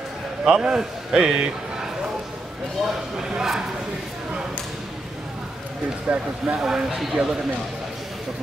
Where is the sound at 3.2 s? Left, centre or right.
Centre.